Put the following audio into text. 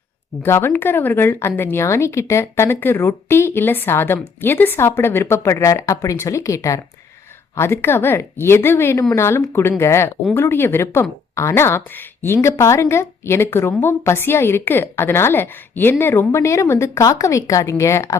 கவன்கர் அவர்கள் அந்த ஞானி கிட்ட தனக்கு ரொட்டி இல்ல சாதம் எது சாப்பிட விருப்பப்படுறார் அப்படின்னு சொல்லி கேட்டார். அதுக்கு அவர், எது வேணும்னாலும் கொடுங்க, உங்களுடைய விருப்பம். ஆனா இங்க பாருங்க, எனக்கு ரொம்ப பசியா இருக்கு, அதனால என்ன ரொம்ப நேரம் காக்க வைக்காதீங்க.